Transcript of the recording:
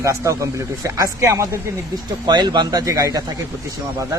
রাস্তাও কমপ্লিট হয়েছে। আজকে আমাদের যে নির্দিষ্ট কয়েল বান্ধা যে গাড়িটা থাকে গতিসীমা বাঁধা।